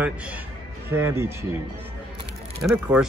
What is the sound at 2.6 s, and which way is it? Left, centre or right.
Speech, centre.